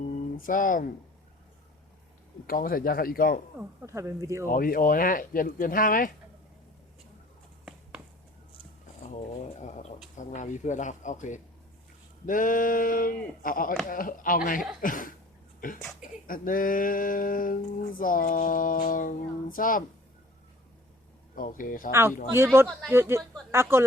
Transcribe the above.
สาม อีกกล้องเสร็จยังครับอีกกล้อง โอ้เขาถ่ายเป็นวิดีโอ อ๋อวิดีโอนะฮะเปลี่ยนท่าไหม โอ้โหเอาข้างหน้ามีเพื่อนแล้วครับโอเคหนึ่งเอาไง หนึ่งสองสาม โอเคครับ เอา พี่น้อง ยืดบทยืดอ่ะกด